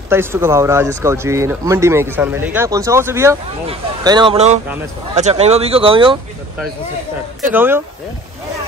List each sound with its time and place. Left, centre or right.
0.1 s speech: centre
7.5 s speech: centre